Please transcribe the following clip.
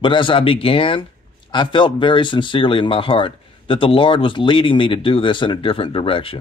But as I began, I felt very sincerely in my heart that the Lord was leading me to do this in a different direction.